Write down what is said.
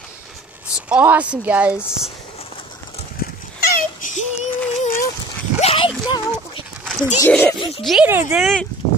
It's awesome, guys. Right now. Okay. Get it, dude.